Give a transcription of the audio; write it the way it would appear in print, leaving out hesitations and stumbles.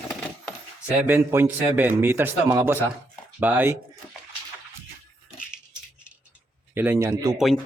7.7 meters to mga boss ha. By ilan yan? 2.